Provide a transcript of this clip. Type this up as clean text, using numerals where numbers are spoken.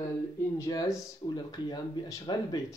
الإنجاز ولا القيام بأشغال البيت.